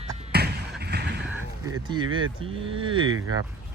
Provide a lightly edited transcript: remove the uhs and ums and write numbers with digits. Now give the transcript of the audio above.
เวทีเวทีครับ